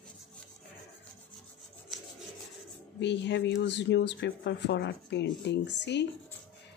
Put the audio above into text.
We have used newspaper for our painting. See?